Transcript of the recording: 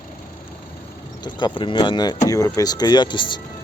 Така преміальна європейська якість.